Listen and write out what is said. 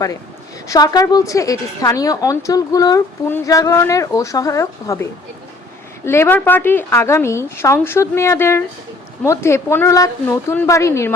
পারে। সরকার বলছে, এটি স্থানীয় অঞ্চলগুলোর পুনর্জাগরণেরও সহায়ক হবে। লেবার পার্টি আগামী সংসদ মেয়াদের মধ্যে 15 লাখ নতুন বাড়ি নির্মাণ।